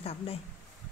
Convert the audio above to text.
Tập đây.